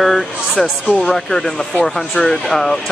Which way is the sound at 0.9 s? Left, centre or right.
Centre.